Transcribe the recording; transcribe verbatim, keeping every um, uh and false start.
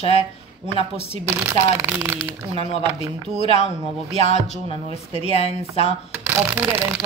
C'è una possibilità di una nuova avventura, un nuovo viaggio, una nuova esperienza, oppure eventualmente